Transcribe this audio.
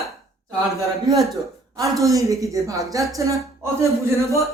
4 দ্বারা বিভাজ্য। আর যদি দেখি যে ভাগ যাচ্ছে না, অতএব বুঝে নেব।